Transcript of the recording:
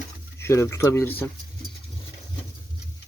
Şöyle tutabilirsin.